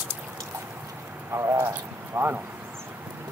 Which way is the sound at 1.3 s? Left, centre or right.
Right.